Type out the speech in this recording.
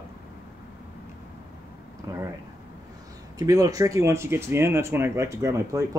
All right. It can be a little tricky once you get to the end. That's when I like to grab my plate.